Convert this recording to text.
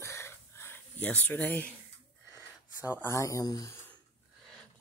Yesterday. So I am